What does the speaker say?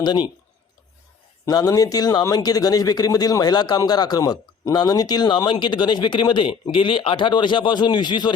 नांदणीतील नामांकित गणेश बेकरीमधील महिला कामगार आक्रमक. नांदणीतील नामांकित गणेश बेकरीमध्ये गेली 8-8 वर्षापासून 20-20.